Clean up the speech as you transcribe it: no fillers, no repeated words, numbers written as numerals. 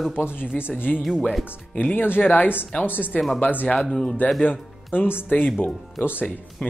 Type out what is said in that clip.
Do ponto de vista de UX. Em linhas gerais, é um sistema baseado no Debian Unstable, eu sei.